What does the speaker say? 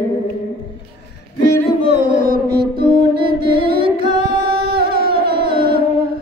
फिर वो भी तूने देखा।